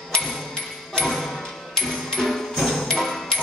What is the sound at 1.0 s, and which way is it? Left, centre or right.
Music, centre.